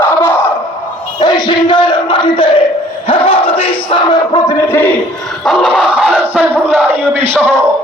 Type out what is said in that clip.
আবার এই সিংগাইরের মাটিতে হেফাজতে ইসলামের প্রতিনিধি আল্লামা খালেদ সাইফুল্লাহ আইয়ুবী সহ।